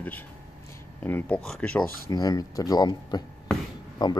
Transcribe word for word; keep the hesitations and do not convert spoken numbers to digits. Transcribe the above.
Wieder einen Bock geschossen mit der Lampe. Aber